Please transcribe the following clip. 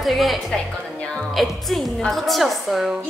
되게 가 있거든요. 엣지 있는 터치였어요.